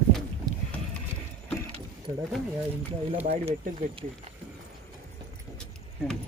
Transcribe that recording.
थोडा का या हिला बाहेर भेटतेच भेटते.